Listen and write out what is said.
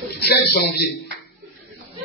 7 janvier.